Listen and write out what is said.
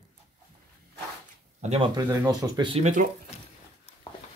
Andiamo a prendere il nostro spessimetro.